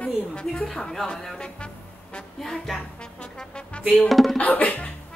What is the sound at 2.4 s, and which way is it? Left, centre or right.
Speech, centre.